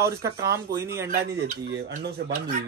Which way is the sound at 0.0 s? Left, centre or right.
Centre.